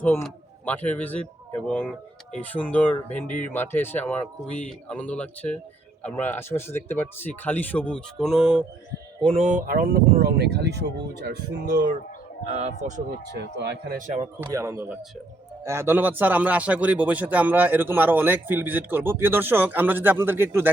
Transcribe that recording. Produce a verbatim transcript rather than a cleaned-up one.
প্রথম মাঠের ভিজিট এবং এই সুন্দর ভেন্ডির মাঠে এসে আমার খুবই আনন্দ লাগছে। আমরা আশেপাশে দেখতে পাচ্ছি খালি সবুজ, কোনো কোনো আর অন্য কোনো রং নেই, খালি সবুজ আর সুন্দর আহ, ফসল হচ্ছে। তো এখানে এসে আমার খুবই আনন্দ লাগছে। আহ, ধন্যবাদ স্যার। আমরা আশা করি ভবিষ্যতে আমরা এরকম আরো অনেক ফিল্ড ভিজিট করব। প্রিয় দর্শক, আমরা যদি আপনাদেরকে একটু।